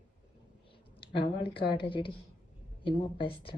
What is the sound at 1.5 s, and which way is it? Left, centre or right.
A woman's voice, left.